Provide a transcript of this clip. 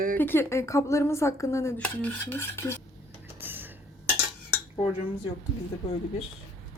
Peki kaplarımız hakkında ne düşünüyorsunuz? Evet. Borcamımız yoktu. Biz de böyle bir.